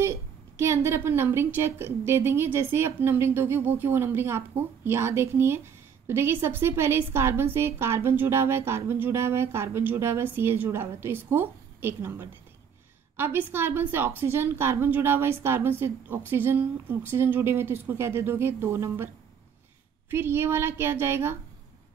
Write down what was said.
के अंदर अपन numbering check दे देंगे, जैसे ही आप नंबरिंग दोगे वो कि वो नंबरिंग आपको यहाँ देखनी है। तो देखिए सबसे पहले इस कार्बन से कार्बन जुड़ा हुआ है, कार्बन जुड़ा हुआ है, कार्बन जुड़ा हुआ है, Cl जुड़ा हुआ है, तो इसको एक नंबर दे देंगे। अब इस कार्बन से ऑक्सीजन, कार्बन जुड़ा हुआ है, इस कार्बन से ऑक्सीजन, ऑक्सीजन जुड़े हुए, तो इसको क्या दे दोगे, 2 नंबर। फिर ये वाला क्या जाएगा,